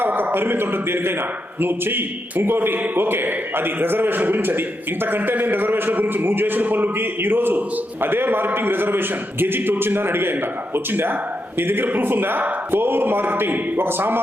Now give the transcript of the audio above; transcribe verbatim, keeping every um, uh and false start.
ఒక పరిమితి ఉంటుంది దేనికైనా, నువ్వు చెయ్యి. ఇంకోటి ఓకే, అది రిజర్వేషన్ గురించి. అది ఇంతకంటే నేను రిజర్వేషన్ గురించి నువ్వు చేసిన పనులకి ఈ రోజు అదే marketing reservation gazette వచ్చిందా అని అడిగా ఇందాక. వచ్చిందా? నీ దగ్గర ప్రూఫ్ ఉందా? కోవూరు మార్కెటింగ్ ఒక సామాజిక.